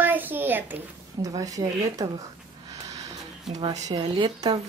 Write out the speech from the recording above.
Фиолетовый. Два фиолетовых. Два фиолетовых.